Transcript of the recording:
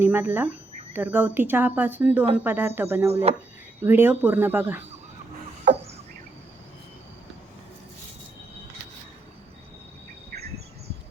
मधला. तर गवती चहापासून दोन पदार्थ बनवले. व्हिडिओ पूर्ण बघा.